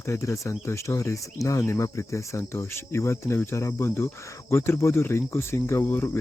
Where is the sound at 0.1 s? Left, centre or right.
Left.